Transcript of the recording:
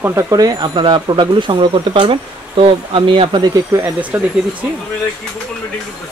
Contact করে আপনারা প্রোডাক্টগুলো সংগ্রহ করতে পারবেন। তো আমি আপনাদেরকে একটু অ্যাড্রেসটা দেখিয়ে দিচ্ছি।